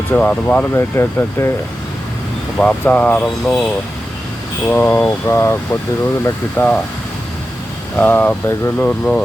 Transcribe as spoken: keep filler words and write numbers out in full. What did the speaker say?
కొంచెం అనుమానం ఏంటంటే, మాంసాహారంలో ఒక కొద్ది రోజుల కింద బెంగళూరులో.